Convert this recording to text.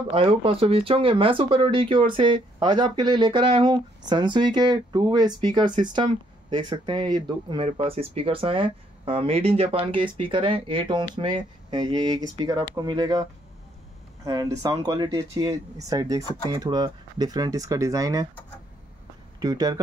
I hope आप सभी अच्छे होंगे। मैं सुपर ओडी की ओर से आज आपके लिए लेकर आया हूँ सनसुई के two-way speaker system. देख सकते हैं ये दो मेरे पास स्पीकर्स आए हैं, मेड इन जापान के स्पीकर हैं। 8 ओम्स में ये एक स्पीकर आपको मिलेगा and sound quality अच्छी है। इस साइड देख सकते हैं थोड़ा डिफरेंट इसका डिज़ाइन है ट्विटर का।